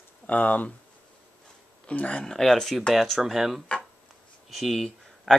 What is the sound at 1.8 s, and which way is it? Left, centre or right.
Speech, left.